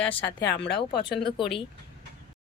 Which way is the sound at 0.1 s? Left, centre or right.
Centre.